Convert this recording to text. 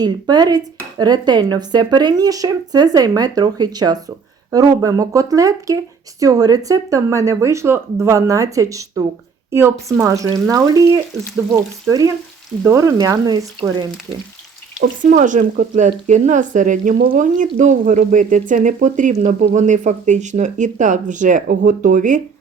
Сіль, перець, ретельно все перемішуємо, це займе трохи часу. Робимо котлетки, з цього рецепту в мене вийшло 12 штук. І обсмажуємо на олії з двох сторін до рум'яної скоринки. Обсмажуємо котлетки на середньому вогні, довго робити це не потрібно, бо вони фактично і так вже готові.